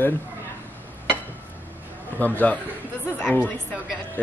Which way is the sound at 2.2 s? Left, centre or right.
Centre.